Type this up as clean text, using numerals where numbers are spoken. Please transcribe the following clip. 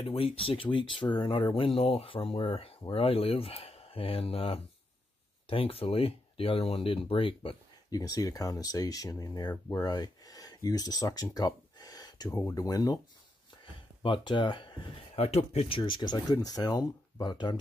Had to wait 6 weeks for another window from where I live, and thankfully the other one didn't break, but you can see the condensation in there where I used the suction cup to hold the window. But I took pictures because I couldn't film, but I'm